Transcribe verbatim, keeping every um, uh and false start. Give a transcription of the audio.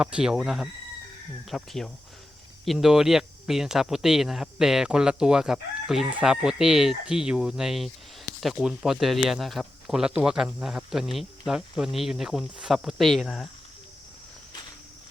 บเขียวนะครับ พลับเขียว อินโดเรียก green sapote นะครับ แต่คนละตัวกับ green sapote ที่อยู่ในตระกูลปอเตเรียนะครับ คนละตัวกันนะครับ ตัวนี้แล้วตัวนี้อยู่ในตระกูลซาโปเต้นะฮะ